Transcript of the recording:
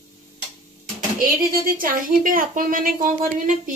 ଏଇଠି ଯଦି ଚାହିଁବେ ଆପଣମାନେ କଣ କରିବେ ନା।